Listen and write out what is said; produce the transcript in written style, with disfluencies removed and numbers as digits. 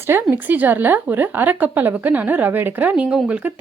Mixie ஜாரில் ஒரு அரை கப் அளவுக்கு நான் ரவை எடுக்கிறேன். நீங்கள் உங்களுக்கு